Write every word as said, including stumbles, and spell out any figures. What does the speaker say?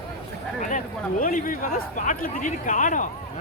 கோழி போய் பார்த்தா ஸ்பாட்ல திடீர்னு காணோம்.